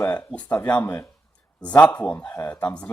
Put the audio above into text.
Ustawiamy zapłon tam.